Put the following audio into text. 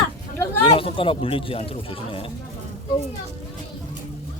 누나 손가락 물리지 않도록 조심해.